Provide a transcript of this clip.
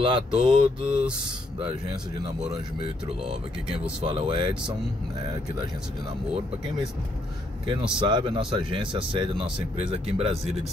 Olá a todos da agência de namoro Anjo Meu e True Love. Aqui quem vos fala é o Edson, né, aqui da agência de namoro. Para quem não sabe, a nossa agência, a sede da nossa empresa aqui em Brasília,